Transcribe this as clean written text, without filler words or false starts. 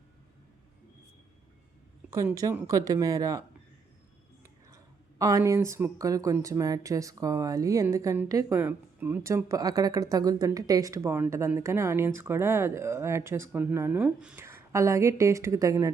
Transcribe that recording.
కొంచెం కొత్తిమీర, ఆనియన్స్ ముక్కలు కొంచెం యాడ్ చేసుకోవాలి. ఎందుకంటే కొంచెం అక్కడక్కడ తగులుతుంటే టేస్ట్ బాగుంటుంది, అందుకని ఆనియన్స్ కూడా యాడ్ చేసుకుంటున్నాను. అలాగే టేస్ట్కి తగినట్టు.